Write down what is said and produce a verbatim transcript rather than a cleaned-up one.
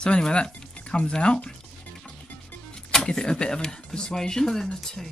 So anyway, that comes out. Give it a bit of a persuasion. Pulling the teeth.